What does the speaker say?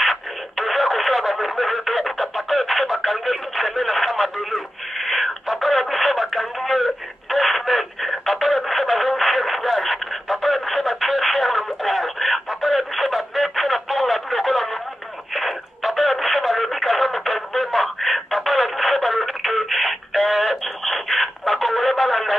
Toza kosala bamouvement, tokuta papa na biso bakangi une semaine asa mabele, papa na biso bakangi ye 2 semaines, papa na biso bazongisi ye village, papa na biso batie fer na mokongo, papa na biso babeti na mponga lokola moyibi, papa na biso balobi kaza moto ya liboma, papa na biso balobi ke Bakongole balanda.